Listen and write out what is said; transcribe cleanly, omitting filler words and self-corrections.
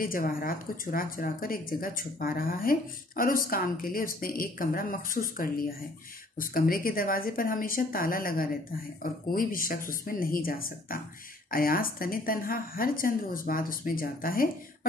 जवाहरात को चुरा चुरा कर एक जगह छुपा रहा है और उस काम के लिए उसने एक कमरा मखसूस कर लिया है। उस कमरे के दरवाजे पर हमेशा ताला लगा रहता है और कोई भी शख्स उसमें नहीं जा सकता। अयाज तने तन्हा हर चंद रोज बाद उसमें जाता है। और।